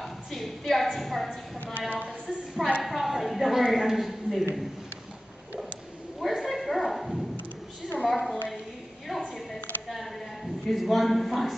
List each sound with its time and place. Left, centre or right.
0.0 s a woman's voice: centre
1.8 s a woman's voice: left
2.0 s a woman's voice: centre
6.1 s bow-wow: centre
8.0 s a sound: centre